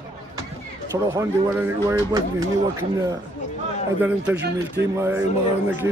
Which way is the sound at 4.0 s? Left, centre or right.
Centre.